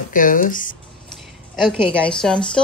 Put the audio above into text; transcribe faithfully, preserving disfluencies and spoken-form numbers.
It goes. Okay guys, so I'm still